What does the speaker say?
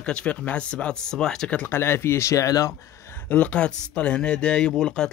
كتفيق مع 7 الصباح حتى كتلقى العافية شاعله، لقات السطل هنا دايب ولقات.